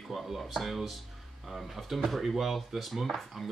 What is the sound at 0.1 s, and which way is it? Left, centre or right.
Speech, centre.